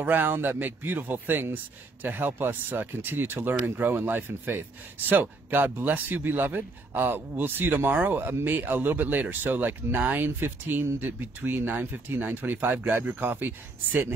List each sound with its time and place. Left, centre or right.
0.0 s a man's voice: right